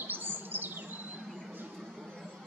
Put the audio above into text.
(no speech)